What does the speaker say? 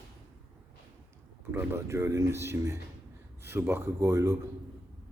Burada gördüyünüz kimi su bakı qoyulub.